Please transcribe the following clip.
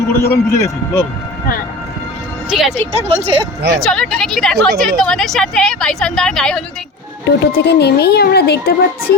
করে যখন বুঝে গেছি বল। হ্যাঁ ঠিক আছে, ঠিকঠাক বলছে। হ্যাঁ। চলো ডিরেক্টলি দেখা হচ্ছে তোমাদের সাথে বাইসান্দার গায়ে হলুদে। টোটো থেকে নেমেই আমরা দেখতে পাচ্ছি।